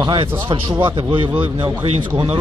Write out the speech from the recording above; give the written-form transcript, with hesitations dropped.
Намагається сфальшувати волевиявлення українського народу.